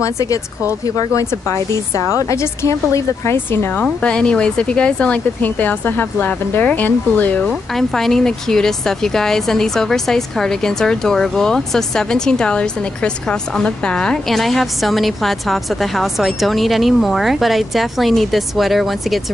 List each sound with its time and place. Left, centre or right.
0.0 s speech: left
3.4 s speech: left
3.8 s speech: centre
7.4 s speech: centre